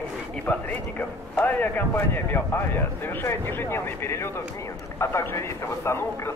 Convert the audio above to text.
И посредников авиакомпания «Белавиа» совершает ежедневные перелеты в Минск, а также рейсы в Астану,